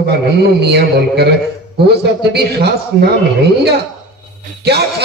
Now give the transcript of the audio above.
नन्नू मियाँ बोलकर वो सब भी खास नाम रहेगा क्या?